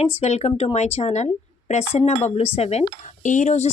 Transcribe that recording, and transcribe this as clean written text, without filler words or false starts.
Friends, welcome to my channel Prasanna Bablu 7. ఈరోజు.